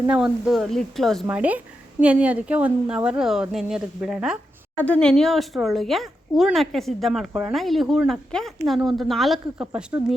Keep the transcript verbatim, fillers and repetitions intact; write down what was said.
ಒಂದು lid close ಮಾಡಿ ನೆನೆಯೋದಕ್ಕೆ one hour ನೆನೆಯೋದಕ್ಕೆ ಬಿಡೋಣ. ಅದು ನೆನೆಯೋ ಅಷ್ಟರೊಳಗೆ ಹೂರ್ಣಕ್ಕೆ ಸಿದ್ಧ ಮಾಡ್ಕೊಳ್ಳೋಣ. ಇಲ್ಲಿ ಹೂರ್ಣಕ್ಕೆ ನಾನು ಒಂದು ನಾಲ್ಕು ಕಪ್ಪಷ್ಟು ನೀರು.